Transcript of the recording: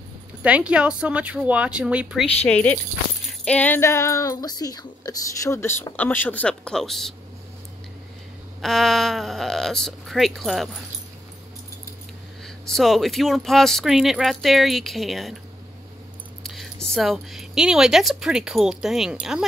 Thank y'all so much for watching. We appreciate it. And let's see. Let's show this. I'm gonna show this up close. Crate Club. So if you want to pause screen it right there, you can. So anyway, that's a pretty cool thing. I